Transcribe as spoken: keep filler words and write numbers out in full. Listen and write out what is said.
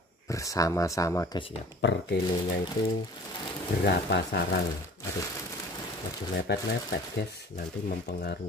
Bersama-sama guys ya, per kilonya itu berapa sarang. Aduh, ojo mepet-mepet guys, nanti mempengaruhi.